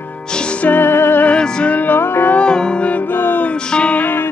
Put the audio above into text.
She says long ago she.